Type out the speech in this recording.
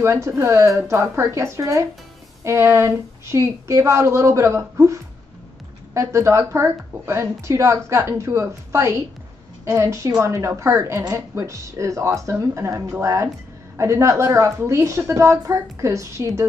Went to the dog park yesterday, and she gave out a little bit of a hoof at the dog park, and two dogs got into a fight, and she wanted no part in it, which is awesome, and I'm glad. I did not let her off leash at the dog park because she